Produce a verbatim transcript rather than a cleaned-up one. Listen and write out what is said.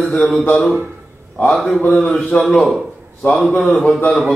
ఆర్థికపరమైన విషయాల్లో సానుకూల ఫలితాలు.